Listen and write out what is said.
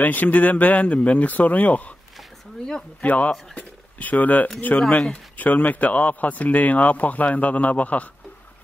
Ben şimdiden beğendim. Benlik sorun yok. Sorun yok mu? Ya şöyle çölmekte A fasilleyin, A paklayın tadına bakak.